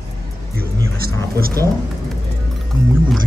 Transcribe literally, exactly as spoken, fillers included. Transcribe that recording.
Dios mío, esto me ha puesto muy, muy.